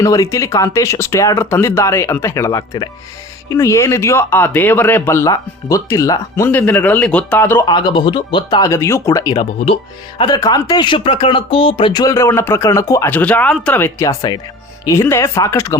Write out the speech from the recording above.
ಎನ್ನುವ ರೀತಿಯಲ್ಲಿ Kantesh stay order ತಂದಿದ್ದಾರೆ ಅಂತ ಹೇಳಲಾಗ್ತಿದೆ. ಇನ್ನು ಏನಿದೆಯೋ ಆ ದೇವರೇ ಬಲ್ಲ, ಗೊತ್ತಿಲ್ಲ. ಮುಂದಿನ ದಿನಗಳಲ್ಲಿ ಗೊತ್ತಾದರೂ ಆಗಬಹುದು, ಗೊತ್ತಾಗದೆಯೂ ಕೂಡ ಇರಬಹುದು. ಆದರೆ ಕಾಂತೇಶ್ ಪ್ರಕರಣಕ್ಕೂ ಪ್ರಜ್ವಲ್ ರೇವಣ್ಣ ಪ್ರಕರಣಕ್ಕೂ ಅಜಗಜಾಂತರ ವ್ಯತ್ಯಾಸ ಇದೆ. ಈ ಹಿಂದೆ ಸಾಕಷ್ಟು.